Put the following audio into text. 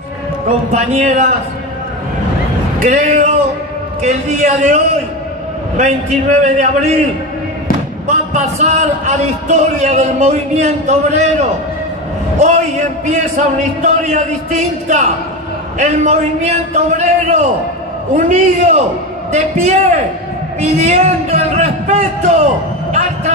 Compañeras, creo que el día de hoy, 29 de abril, va a pasar a la historia del movimiento obrero. Hoy empieza una historia distinta. El movimiento obrero unido, de pie, pidiendo el respeto al